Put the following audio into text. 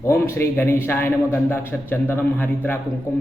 ओम श्री गणेशाय नमः. गंधाक्षर चंदनम हरिद्रा कुंकुम.